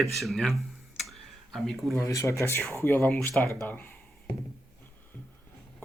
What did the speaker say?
Pieprzem, nie? A mi kurwa wyszła jakaś chujowa musztarda.